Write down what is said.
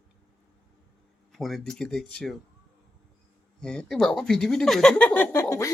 ফোনের দিকে দেখছো? হ্যাঁ, এ বাবা, পিটি পিটি করছো। বাবা।